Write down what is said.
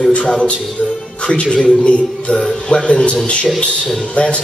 We would travel to, the creatures we would meet, the weapons and ships and landscapes.